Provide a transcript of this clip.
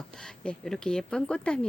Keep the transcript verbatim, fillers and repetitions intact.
예, 이렇게 예쁜 꽃담이.